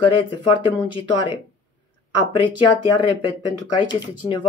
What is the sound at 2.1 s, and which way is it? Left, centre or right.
Speech, centre.